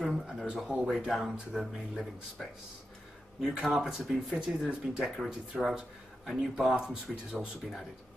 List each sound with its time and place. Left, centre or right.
0.0 s speech: centre